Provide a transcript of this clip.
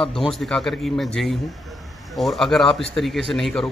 धौंस दिखाकर कि मैं जेई हूँ और अगर आप इस तरीके से नहीं करोगे।